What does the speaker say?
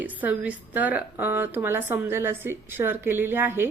सविस्तर तुम्हाला समजेल अशी शेअर केलेली आहे.